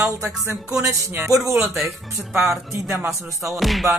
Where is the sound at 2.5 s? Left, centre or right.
Right.